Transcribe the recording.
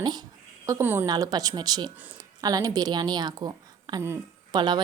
ఒక 3-4 పచ్చిమిర్చి, అలానే బిర్యానీ ఆకు అండ్ పులావ్.